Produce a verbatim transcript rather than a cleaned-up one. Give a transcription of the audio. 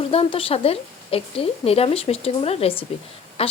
দুর্দান্ত স্বাদের একটি নিরামিষ মিষ্টি কুমড়ার রেসিপি।